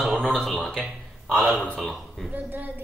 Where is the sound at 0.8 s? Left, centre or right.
Centre.